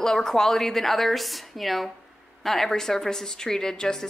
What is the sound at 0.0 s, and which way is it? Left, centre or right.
A woman's voice, centre.